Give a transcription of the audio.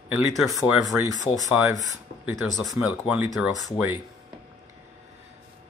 A liter for every 4-5 liters of milk, 1 liter of whey.